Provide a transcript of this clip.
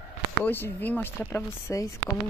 Hoje vim mostrar para vocês como